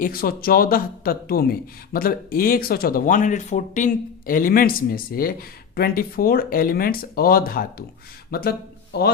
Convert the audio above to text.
114 तत्वों में, मतलब 114 एलिमेंट्स में से 24 एलिमेंट्स अधातु, मतलब